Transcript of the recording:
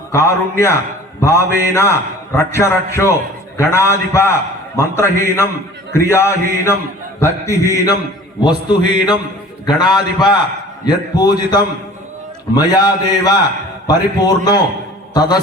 కారుణ్య భావేన రక్ష రక్షో గణాధిప మంత్రహీనం క్రియాహీనం భక్తిహీనం వస్తుహీనం గణాధిప యత్పూజితం మయా దేవ పరిపూర్ణో.